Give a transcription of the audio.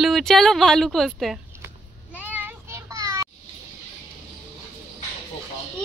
चलो भालू खोजते हैं।